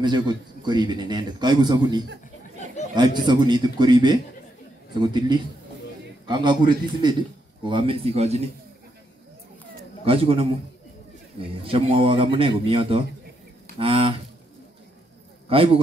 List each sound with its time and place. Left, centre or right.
0.0 s a man's voice: centre
10.0 s a man's voice: right
11.6 s a man's voice: right
15.4 s a man's voice: right